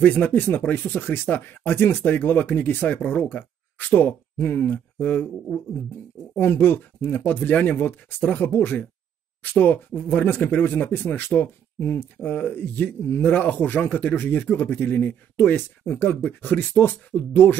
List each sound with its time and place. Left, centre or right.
0.0 s speech: left
6.3 s speech: left